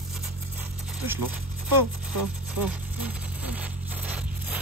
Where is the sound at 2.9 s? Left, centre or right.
Centre.